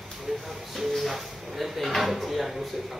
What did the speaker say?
สวัสดีครับชีครับเล่นเพลงจบที่ยังรู้สึกครับ